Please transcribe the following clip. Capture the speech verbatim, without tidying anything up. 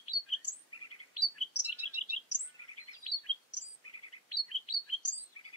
(no speech)